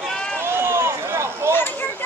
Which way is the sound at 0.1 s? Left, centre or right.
Centre.